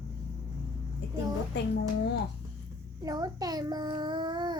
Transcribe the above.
ไอติมรสแตงโม รสแตงโม